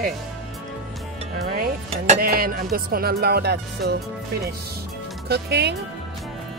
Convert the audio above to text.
Okay. All right, and then I'm just going to allow that to finish cooking.